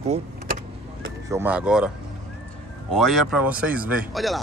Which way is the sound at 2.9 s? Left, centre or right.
Centre.